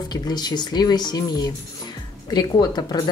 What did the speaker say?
Для счастливой семьи. Рикотта.